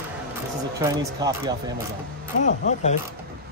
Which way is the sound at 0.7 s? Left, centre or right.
Centre.